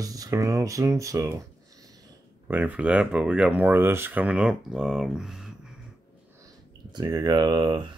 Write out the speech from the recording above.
It's coming out soon, so waiting for that. But we got more of this coming up. I think I got